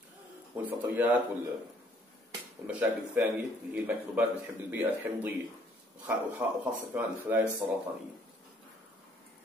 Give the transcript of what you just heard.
والفطريات والمشاكل الثانية اللي هي الميكروبات بتحب البيئة الحمضية، وخاصة كمان الخلايا السرطانية.